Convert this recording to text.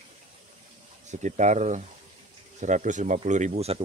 Sekitar 150.000 satu.